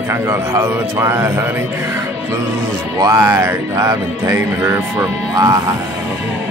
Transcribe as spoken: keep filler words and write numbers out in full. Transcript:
I'm gonna hold my honey. Missus White. I've been dating her for a while.